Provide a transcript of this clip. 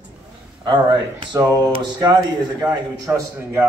All right, so Scotty is a guy who trusted in God.